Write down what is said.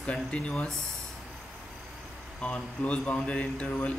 Continuous on closed bounded interval